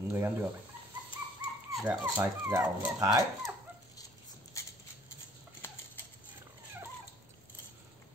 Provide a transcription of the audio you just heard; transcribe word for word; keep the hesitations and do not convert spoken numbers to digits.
Người ăn được. Gạo sạch, gạo gạo Thái.